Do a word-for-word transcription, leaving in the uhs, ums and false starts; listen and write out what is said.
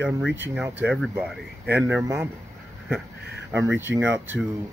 I'm reaching out to everybody and their mama. I'm reaching out to